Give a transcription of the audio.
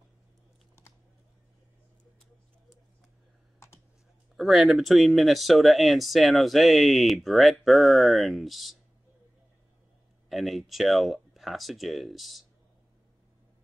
Random between Minnesota and San Jose, Brent Burns. NHL Passages.